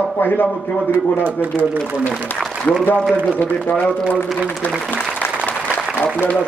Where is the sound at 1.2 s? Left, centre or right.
Right.